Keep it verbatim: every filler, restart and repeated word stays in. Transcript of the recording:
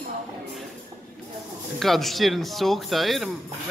Kādu šķirnes cūka tā ir?